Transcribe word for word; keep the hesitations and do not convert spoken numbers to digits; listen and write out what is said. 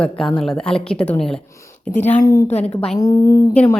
വെക്കാന്നുള്ളത്, അലക്കിയിട്ട തുണികൾ. ഇത് രണ്ടും എനിക്ക് ഭയങ്കര.